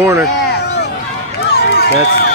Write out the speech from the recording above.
Corner. That's